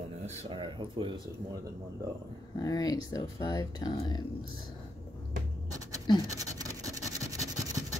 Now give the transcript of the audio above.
Bonus. All right, hopefully this is more than $1. All right, so 5 times.